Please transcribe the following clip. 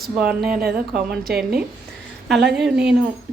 బాగున్నాయో లేదో కామెంట్ చేయండి. అలాగే నేను.